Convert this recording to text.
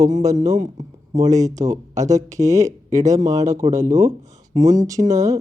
ಕೊಂಬನ್ನು ಮೊಳೆಯಿತು. ಅದಕ್ಕೆ ಎಡೆಮಾಡಿಕೊಡಲು ಮುಂಚಿನ.